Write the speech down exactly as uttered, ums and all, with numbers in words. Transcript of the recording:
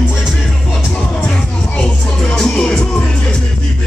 You ain't been a fuck. Got some hoes from the hood. And if they keep it.